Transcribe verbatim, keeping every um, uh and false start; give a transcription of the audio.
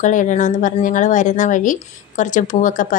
ഇടണമെന്ന് പറഞ്ഞ് ഞങ്ങൾ വരുന്ന വഴി കുറച്ച് പൂവൊക്കെ.